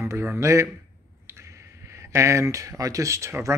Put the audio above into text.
Number on there, and I've run